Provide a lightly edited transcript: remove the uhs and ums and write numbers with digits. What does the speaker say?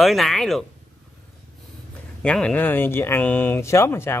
Tới nái luôn. Ngắn này nó ăn sớm hay sao?